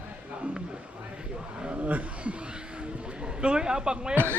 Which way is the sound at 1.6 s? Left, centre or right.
Right.